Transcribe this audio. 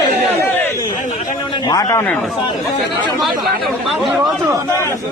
మాట్లాడండి. ఈరోజు.